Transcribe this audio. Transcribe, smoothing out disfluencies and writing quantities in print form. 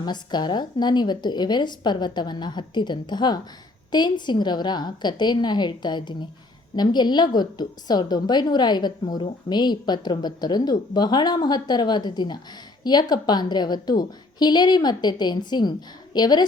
ನಮಸ್ಕಾರ. ನಾನಿವತ್ತು ಎವರೆಸ್ಟ್ ಪರ್ವತವನ್ನು ಹತ್ತಿದಂತಹ ತೇನ್ ಸಿಂಗ್ರವರ ಕಥೆಯನ್ನು ಹೇಳ್ತಾ ಇದ್ದೀನಿ. ನಮಗೆಲ್ಲ ಗೊತ್ತು, 1953 ಮೇ 29ರಂದು ಬಹಳ ಮಹತ್ತರವಾದ ದಿನ. ಯಾಕಪ್ಪ ಅಂದರೆ ಅವತ್ತು ಹಿಲರಿ ಮತ್ತು ತೇನ್ ಸಿಂಗ್ ಎವರೆಸ್ಟ್.